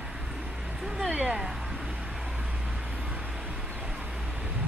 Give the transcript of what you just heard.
真的耶！